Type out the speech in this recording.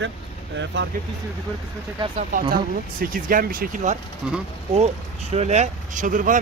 Fark ettiyseniz yukarı kısmını çekersen Fatih abi bunun sekizgen bir şekil var. O şöyle şadırvana.